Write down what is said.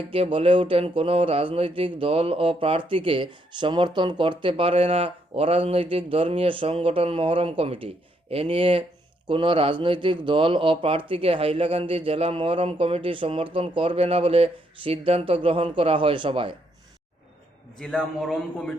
বলে ওঠেন, কোনো রাজনৈতিক দল ও প্রার্থীকে সমর্থন করতে পারে না অরাজনৈতিক ধর্মীয় সংগঠন মহরম কমিটি। এ নিয়ে কোনো রাজনৈতিক দল ও প্রার্থীকে হাইলাকান্দি জেলা মহরম কমিটি সমর্থন করবে না বলে সিদ্ধান্ত গ্রহণ করা হয় সভায়। জেলা মহরম কমিটি।